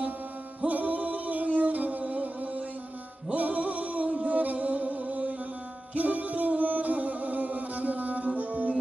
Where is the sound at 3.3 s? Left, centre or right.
Right.